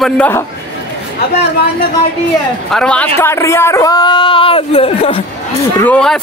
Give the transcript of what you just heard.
बंदा। अबे अरमान ने काटी है। अरबाज काट रही है, अरबाज रोगा।